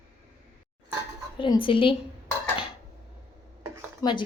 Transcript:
Friends, ಇಲ್ಲಿ ಮಜ್ಜಿಗೆ.